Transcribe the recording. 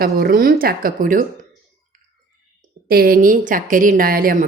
വെറും ചക്കക്കുരു തേങ്ങയും ചക്കര ഉണ്ടായാലും.